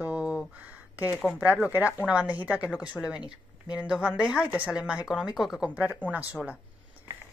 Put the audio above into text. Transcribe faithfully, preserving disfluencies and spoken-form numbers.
Que comprar lo que era una bandejita, que es lo que suele venir. Vienen dos bandejas y te salen más económico que comprar una sola.